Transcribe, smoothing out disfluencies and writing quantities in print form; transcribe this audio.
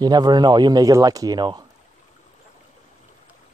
You never know, you may get lucky, you know.